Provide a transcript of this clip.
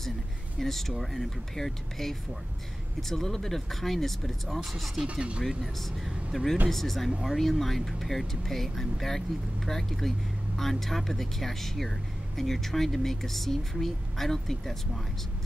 In a store and am prepared to pay for it. It's a little bit of kindness, but it's also steeped in rudeness. The rudeness is I'm already in line, prepared to pay. I'm practically on top of the cashier, and you're trying to make a scene for me? I don't think that's wise.